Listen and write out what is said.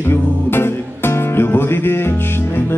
Юной, любови вечной.